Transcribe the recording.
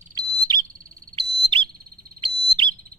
(no speech)